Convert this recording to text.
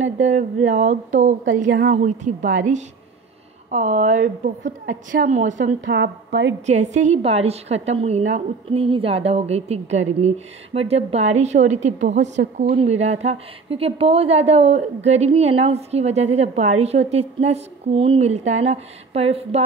Another vlog. तो कल यहाँ हुई थी बारिश और बहुत अच्छा मौसम था, पर जैसे ही बारिश ख़त्म हुई ना उतनी ही ज़्यादा हो गई थी गर्मी। बट जब बारिश हो रही थी बहुत सुकून मिल रहा था, क्योंकि बहुत ज़्यादा गर्मी है ना, उसकी वजह से जब बारिश होती है इतना सुकून मिलता है ना। पर।